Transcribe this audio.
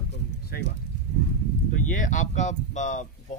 सही बात है। तो ये आपका बहुत।